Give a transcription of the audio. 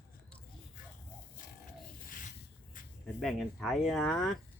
ไปแบ่งกันใช้นะ